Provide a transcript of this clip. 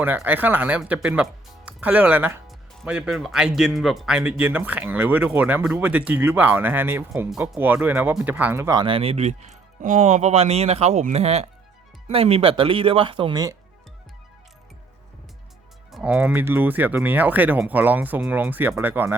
นะไอ้ข้างหลังเนี่ยจะเป็นแบบเขาเรียกอะไรนะ มันจะเป็นแบบไอเย็นแบบไอเย็นน้ำแข็งเลยเว้ยทุกคนนะไม่รู้มันจะจริงหรือเปล่านะฮะนี่ผมก็กลัวด้วยนะว่ามันจะพังหรือเปล่านะนี่ดูดิอ๋อประมาณนี้นะครับผมนะฮะ ในมีแบตเตอรี่ด้วยปะตรงนี้ อ๋อมีรูเสียบตรงนี้ฮะโอเคเดี๋ยวผมขอลองเสียบอะไรก่อนนะ